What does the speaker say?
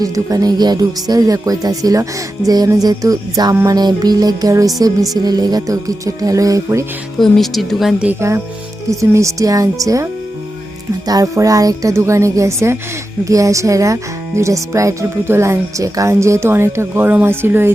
দোকানে গিয়া ঢুকছে, যে কইতাছিল যে এখানে যেহেতু জাম মানে বিল লেগা রয়েছে মিছিলের লেগা, তো কিছু একটা লইয়া পড়ি। তো ওই মিষ্টির দোকান থেকে কিছু মিষ্টি আনছে। তারপরে আরেকটা দোকানে গেছে, গিয়া সেরা দুইটা স্প্রাইটের বোতল আনছে, কারণ যেহেতু অনেকটা গরম আছিল এই।